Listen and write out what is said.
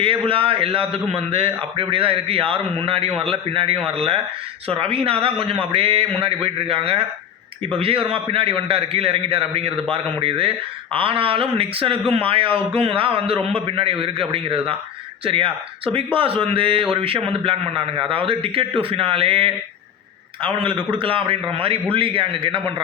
ஸ்டேபிளாக எல்லாத்துக்கும் வந்து அப்படி அப்படியே தான் இருக்குது. யாரும் முன்னாடியும் வரல, பின்னாடியும் வரல. ஸோ ரவீனா தான் கொஞ்சம் அப்படியே முன்னாடி போயிட்டு இருக்காங்க. இப்போ விஜய்வர்மா பின்னாடி வந்துட்டார், கீழே இறங்கிட்டார் அப்படிங்கிறது பார்க்க முடியுது. ஆனாலும் நிக்சனுக்கும் மாயாவுக்கும் தான் வந்து ரொம்ப பின்னாடி இருக்குது அப்படிங்கிறது தான். சரியா? ஸோ பிக் பாஸ் வந்து ஒரு விஷயம் வந்து பிளான் பண்ணானுங்க. அதாவது ticket to finale அவனுங்களுக்கு கொடுக்கலாம் அப்படின்ற மாதிரி புள்ளி கேங்குக்கு என்ன பண்ணுறாங்க.